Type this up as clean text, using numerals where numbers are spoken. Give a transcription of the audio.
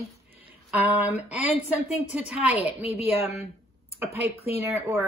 And something to tie it, maybe a pipe cleaner or